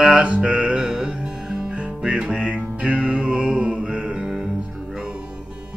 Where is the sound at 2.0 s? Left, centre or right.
Right.